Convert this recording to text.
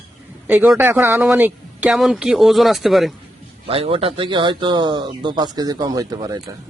এই গরুটা এখন আনুমানিক কেমন কি ওজন আসতে পারে? ভাই ওটা থেকে হয়তো 2-5 কেজি কম হইতে পারে এটা।